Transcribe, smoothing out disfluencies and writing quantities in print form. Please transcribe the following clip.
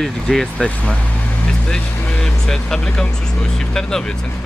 Gdzie jesteśmy? Jesteśmy przed Fabryką Przyszłości w Tarnowie, Centrum.